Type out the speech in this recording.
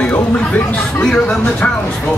The only thing sweeter than the townsfolk.